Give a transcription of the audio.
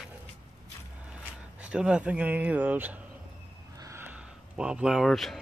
Still nothing in any of those wildflowers.